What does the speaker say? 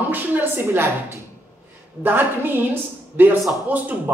Functional similarity. That means they are supposed to